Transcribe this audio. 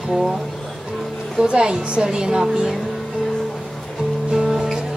国都在以色列那边。